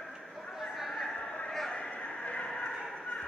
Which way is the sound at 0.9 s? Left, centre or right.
Centre.